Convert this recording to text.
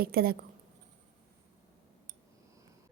দেখতে থাকো।